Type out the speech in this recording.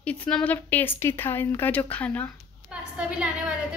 इतना मतलब टेस्टी था इनका जो खाना। पास्ता भी लाने वाले थे।